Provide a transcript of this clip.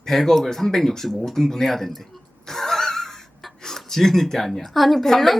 100억을 365등분 해야 된대. 지은이 게 아니야. 아니, 밸런스.